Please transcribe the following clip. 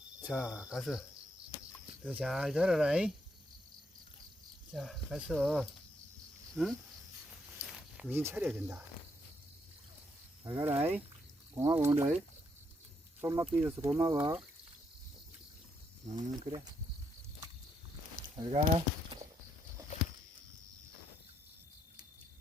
자, 가서 더 잘 자라라. 자, 가서, 응? 정신 차려야 된다. 잘 가라. 고마워, 오늘. 손맛 비줘서 고마워. 응, 그래. 잘 가.